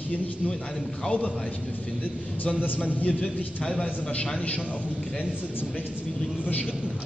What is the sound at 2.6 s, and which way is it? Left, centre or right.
Speech, left.